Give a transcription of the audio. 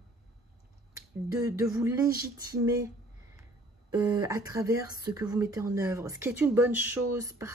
De vous légitimer à travers ce que vous mettez en œuvre, ce qui est une bonne chose.